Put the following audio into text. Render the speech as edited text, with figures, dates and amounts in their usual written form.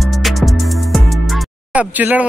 अब चिल्लड़।